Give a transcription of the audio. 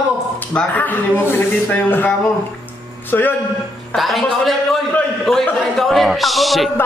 Bakit hindi mo pinakita yung mukha mo? So yun. Kain ka ulit, oy. Uy, kain ka ulit. Oh, shit.